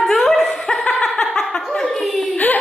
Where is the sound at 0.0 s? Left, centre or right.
Centre.